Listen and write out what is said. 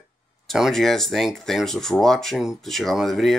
Tell me what you guys think. Thanks for watching. Please check out my other videos.